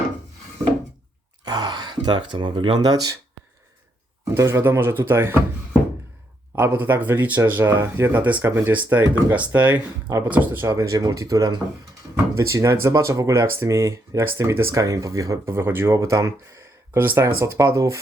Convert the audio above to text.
Tak to ma wyglądać. No to już wiadomo, że tutaj albo to tak wyliczę, że jedna deska będzie z tej, druga z tej, albo coś tu trzeba będzie multitoolem wycinać. Zobaczę w ogóle, jak z tymi deskami mi powychodziło, bo tam korzystając z odpadów.